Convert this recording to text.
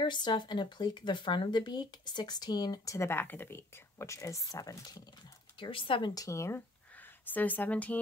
Stuff and applique the front of the beak, 16 to the back of the beak, which is 17. Here's 17. So 17